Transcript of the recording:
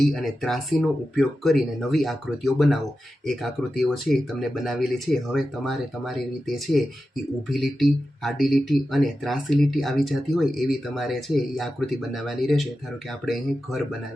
અને ત્રાસીનો ઉપયોગ કરીને નવી આકૃતિઓ બનાવો. એક આકૃતિઓ છે તમને બનાવેલી છે. હવે તમારે તમારી રીતે છે એ ઊભી લીટી, આડી લીટી અને ત્રાસી લીટી આવી જતી હોય એવી તમારે છે એ આકૃતિ બનાવવાની રહેશે. ધારો કે આપણે અહીં ઘર બનાવી.